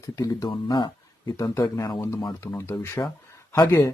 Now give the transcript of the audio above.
ಸ್ಥಿತಿಲಿದ್ದವನ್ನ ಈ ತಂತ್ರಜ್ಞಾನ ಒಂದು ಮಾಡ್ತು ಅನ್ನುವಂಥ ವಿಷಯ. ಹಾಗೆ.